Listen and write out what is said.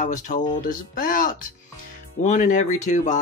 I was told is about 1 in every 2 boxes.